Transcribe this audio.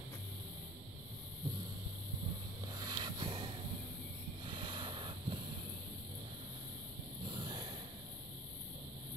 (no speech)